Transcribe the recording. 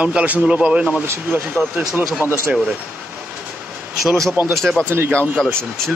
Gown কালেকশনগুলো পাবেন আমাদের শিল্পী ফ্যাশন তরফ থেকে 1650 টাকা করে। 1650 টাকা পাচ্ছেন এই গাউন কালেকশন।